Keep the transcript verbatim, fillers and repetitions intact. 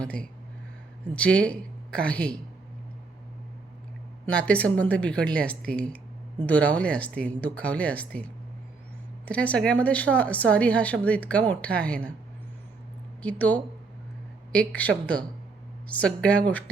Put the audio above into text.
मध्ये जे काही नातेसंबंध बिघडले असतील, दुरावले असतील, दुखावले असतील, तर ह्या सगळ्यामध्ये शॉ सॉरी हा शब्द इतका मोठा आहे ना की तो एक शब्द सगळ्या गोष्टी.